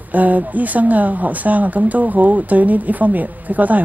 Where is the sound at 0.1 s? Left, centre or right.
Right.